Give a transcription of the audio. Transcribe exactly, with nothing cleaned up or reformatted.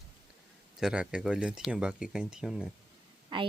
જરાક એક ઓલું થયું, બાકી કંઈ થયું ને. આ.